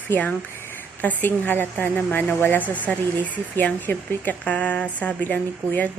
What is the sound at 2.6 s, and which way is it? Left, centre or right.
Speech, left.